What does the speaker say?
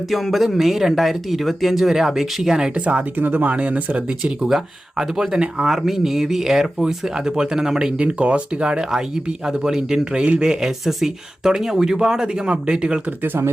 29 May 2025 വരെ അപേക്ഷിക്കാനായിട്ട് സാധിക്കുന്നതുമാണ് എന്ന് ശ്രദ്ധിച്ചിരിക്കുക. അതുപോലെ തന്നെ army, navy, air force, അതുപോലെ തന്നെ നമ്മുടെ Indian coast guard, IB, അതുപോലെ Indian railway, SSC തുടങ്ങിയ ഒരുപാടധികം അപ്ഡേറ്റുകൾ കൃത്യസമയത്ത്.